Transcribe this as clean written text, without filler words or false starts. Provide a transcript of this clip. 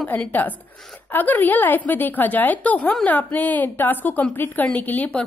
Any task. अगर real life में देखा जाए तो हम ना अपने टास्क को कंप्लीट करने के लिए।